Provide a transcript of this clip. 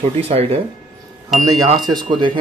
छोटी साइड है, हमने यहाँ से इसको देखें।